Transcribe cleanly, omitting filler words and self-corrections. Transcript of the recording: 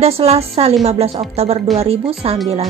Selasa 15 Oktober 2019.